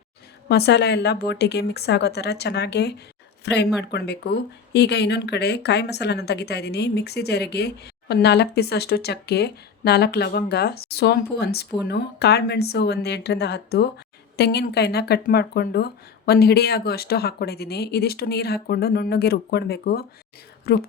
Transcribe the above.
ಮಸಾಲ ಎಲ್ಲ ಬೋಟಿಗೆ ಮಿಕ್ಸ್ ಆಗೋ ಥರ ಚೆನ್ನಾಗಿ ಫ್ರೈ ಮಾಡ್ಕೊಳ್ಬೇಕು. ಈಗ ಇನ್ನೊಂದು ಕಡೆ ಕಾಯಿ ಮಸಾಲಾನ ತೆಗಿತಾ ಇದ್ದೀನಿ. ಮಿಕ್ಸಿ ಜಾರಿಗೆ ಒಂದು 4 ಪೀಸಷ್ಟು ಚಕ್ಕೆ, 4 ಲವಂಗ, ಸೋಂಪು 1 ಸ್ಪೂನು, ಕಾಳು ಮೆಣಸು ಒಂದು 8ರಿಂದ 10, ತೆಂಗಿನಕಾಯಿನ ಕಟ್ ಮಾಡಿಕೊಂಡು ಒಂದು ಹಿಡಿ ಆಗುವಷ್ಟು ಹಾಕ್ಕೊಂಡಿದ್ದೀನಿ. ಇದಿಷ್ಟು ನೀರು ಹಾಕ್ಕೊಂಡು ನುಣ್ಣಗೆ ರುಬ್ಕೊಳ್ಬೇಕು.